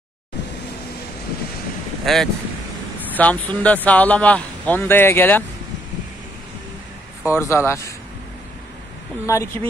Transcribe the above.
Evet. Samsun'da sağlama Honda'ya gelen Forza'lar. Bunlar 2000.